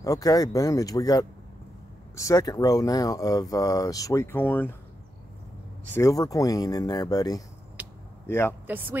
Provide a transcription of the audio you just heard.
Okay, boomage. We got second row now of sweet corn, Silver Queen in there, buddy. Yeah. The sweet.